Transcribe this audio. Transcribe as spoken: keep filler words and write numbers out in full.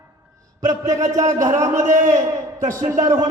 प्रत्येकाच्या घरामध्ये तहसीलदार होणार.